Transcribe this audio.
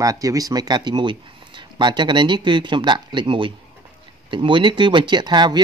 បាទជាវិសមីការទី1។ បាទអញ្ចឹងកន្លែងនេះគឺខ្ញុំដាក់លេខ1 លេខ1នេះគឺបញ្ជាក់ថាវា។